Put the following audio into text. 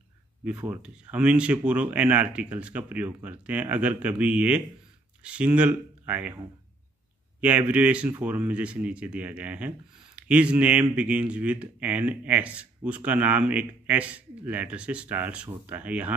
before this. हम इनसे पूर्व एन आर्टिकल्स का प्रयोग करते हैं अगर कभी ये सिंगल आए हों या एब्रीविएशन फॉर्म में जैसे नीचे दिया गया है। His name begins with an S, उसका नाम एक एस लेटर से स्टार्ट होता है। यहाँ।